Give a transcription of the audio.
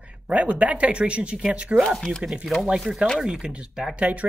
Right? With back titrations, you can't screw up. You can, if you don't like your color, you can just back titrate.